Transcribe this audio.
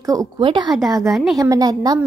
උකුවට හදාගන්න. එහෙම නැත්නම්.